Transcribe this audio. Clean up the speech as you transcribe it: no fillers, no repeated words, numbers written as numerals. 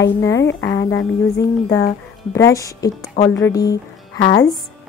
Liner, and I'm using the brush it already has.